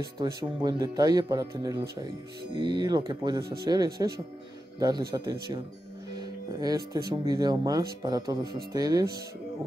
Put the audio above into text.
Esto es un buen detalle para tenerlos a ellos. Y lo que puedes hacer es eso, darles atención. Este es un video más para todos ustedes.